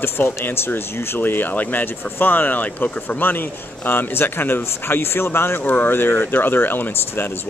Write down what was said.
Default answer is usually I like Magic for fun and I like poker for money. Is that kind of how you feel about it, or are there other elements to that as well?